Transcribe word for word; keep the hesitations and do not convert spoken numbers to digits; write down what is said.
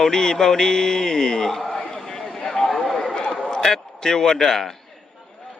ดีเบาดี แอดเทวดา